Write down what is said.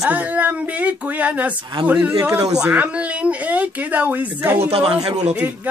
أهلا بيكوا يا ناس. عاملين إيه كده وازاي؟ عاملين إيه كده وازاي؟ الجو طبعا حلو ولطيف.